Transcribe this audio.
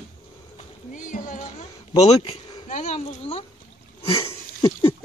Ne yiyorlar onlar? Balık. Nereden buldular?